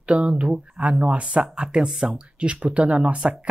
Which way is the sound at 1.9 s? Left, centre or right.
Centre.